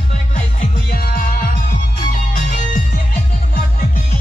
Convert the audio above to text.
खाइसी गुया।